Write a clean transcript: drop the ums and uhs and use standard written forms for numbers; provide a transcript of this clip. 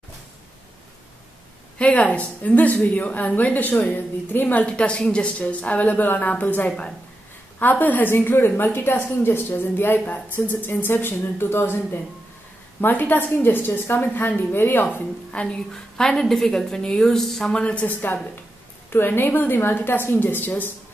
Hey guys, in this video I am going to show you the three multitasking gestures available on Apple's iPad. Apple has included multitasking gestures in the iPad since its inception in 2010. Multitasking gestures come in handy very often and you find it difficult when you use someone else's tablet. To enable the multitasking gestures,